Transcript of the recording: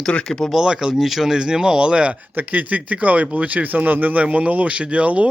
Трошки побалакали, нічого не знімав, але такий цікавий получився у нас, не знаю, монолог чи діалог.